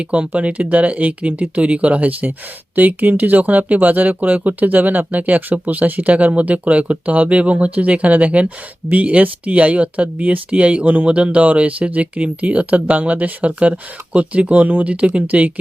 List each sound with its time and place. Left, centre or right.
0.0 s speech: right